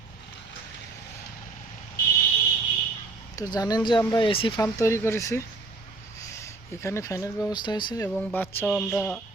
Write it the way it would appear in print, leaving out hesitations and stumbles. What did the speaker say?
তো জানেন যে আমরা এসি ফার্ম তৈরি করেছি, এখানে ফ্যানের ব্যবস্থা হয়েছে এবং বাচ্চাও আমরা।